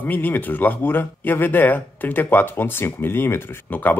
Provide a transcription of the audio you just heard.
mm de largura e a VDE 34,5 mm. No cabo